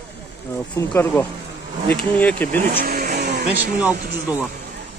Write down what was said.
Фул карго, 2002, 1.3, 5600 доллар.